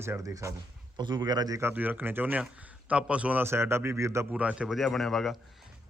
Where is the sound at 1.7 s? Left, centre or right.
Right.